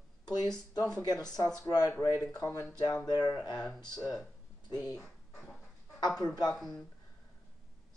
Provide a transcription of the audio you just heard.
Please don't forget to subscribe, rate and comment down there, and the upper button.